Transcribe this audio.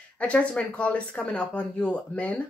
A judgment call is coming up on you men.